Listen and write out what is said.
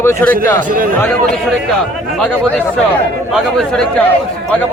2500 টাকা, বাঘা 2500 টাকা, বাঘা 2500, বাঘা 2500 টাকা, বাঘা।